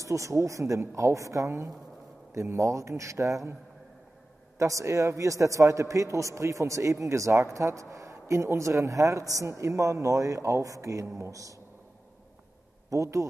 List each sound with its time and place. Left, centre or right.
0.0 s a man's voice: right
4.6 s a man's voice: right
12.9 s a man's voice: right